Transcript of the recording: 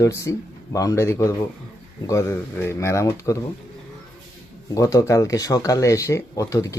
ধরছি, বাউন্ডারি করব, ঘরের মেরামত করব। গতকালকে সকালে এসে অতর্কিত।